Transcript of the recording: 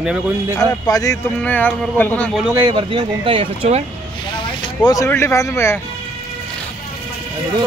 में कोई नहीं देखा। अरे पाजी तुमने यार मेरे को कल को तुम बोलोगे ये वर्दी में घूमता है, SHO है। वो सिविल डिफेंस में है।